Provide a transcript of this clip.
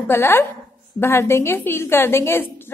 Colour भर देंगे, feel कर देंगे।